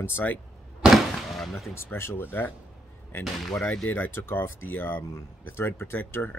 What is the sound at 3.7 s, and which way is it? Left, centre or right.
Speech, left.